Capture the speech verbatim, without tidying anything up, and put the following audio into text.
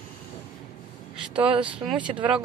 Что смутит врагов.